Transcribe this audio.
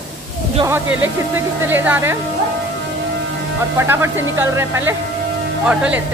जो हम अकेले खींचते खींचते ले जा रहे हैं और फटाफट से निकल रहे हैं। पहले ऑटो लेते हैं।